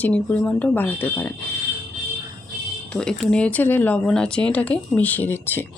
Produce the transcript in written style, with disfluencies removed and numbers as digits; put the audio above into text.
চিনির পরিমাণটাও বাড়াতে পারেন। তো একটু নেড়ে চেড়ে লবণ আর চিনিটাকে মিশিয়ে দিচ্ছি।